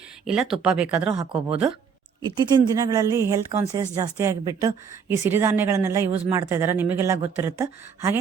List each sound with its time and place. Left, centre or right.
0.3 s speech: centre
1.3 s speech: centre